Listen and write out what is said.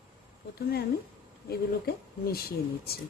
প্রথমে আমি এগুলোকে মিশিয়ে নিচ্ছি।